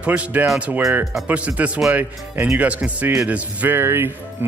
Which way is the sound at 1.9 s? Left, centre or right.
Right.